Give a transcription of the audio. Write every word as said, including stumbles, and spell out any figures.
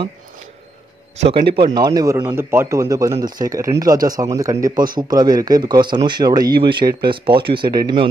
So கண்டிப்பாக நானே வருண் வந்து பாட்டு வந்து பார்த்தீங்கன்னா இந்த செ- ரெண்டு ராஜா சாங் வந்து கண்டிப்பாக சூப்பராகவே இருக்குது. Because தனுஷோட evil shade plus positive shade ரெண்டுமே வந்து.